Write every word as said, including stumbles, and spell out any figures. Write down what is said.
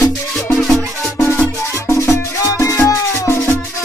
Señor. Dios mío.